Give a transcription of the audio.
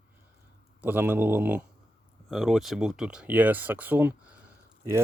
Позаминулому році був тут ЄС Саксон.